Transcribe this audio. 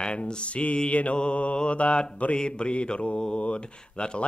And see ye no that braid, braid road that